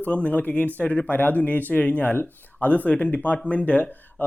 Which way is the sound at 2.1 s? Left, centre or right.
Left.